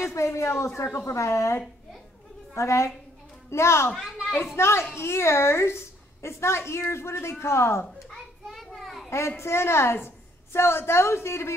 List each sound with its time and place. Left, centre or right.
0.0 s a child's voice: left
8.6 s children playing: centre
9.4 s a woman's voice: left